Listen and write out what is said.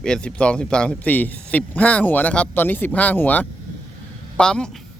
11 12 13 14 15 หัวนะครับ ตอนนี้ 15 หัว ปั๊ม